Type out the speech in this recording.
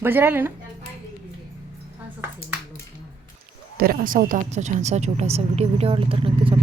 भजे राहिले ना. तर असा होता आजचा छानसा छोटासा व्हिडिओ. व्हिडिओ आवडला तर नक्कीच.